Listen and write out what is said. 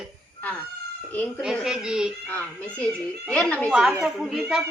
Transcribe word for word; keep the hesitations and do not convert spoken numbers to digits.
ಹಾ. ಎಂಕುಲು ಮೆಸೇಜ್. ಹಾ, ಮೆಸೇಜ್ ಏರ್ನ ಮೆಸೇಜ್? ವಾಟ್ಸಪ್ ಗೀಟ್ಸಪ್.